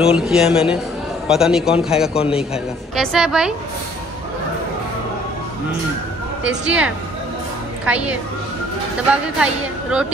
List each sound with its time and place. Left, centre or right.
0.0 s a woman's voice: centre
2.1 s a man's voice: centre
2.5 s a woman's voice: centre
6.6 s a woman's voice: centre